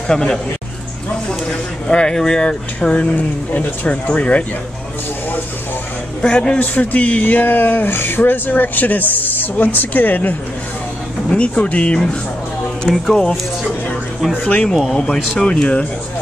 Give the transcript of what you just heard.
Coming up. Alright, here we are, end of turn 3, right? Yeah. Bad news for the Resurrectionists once again. Nicodeme engulfed in Flame Wall by Sonya.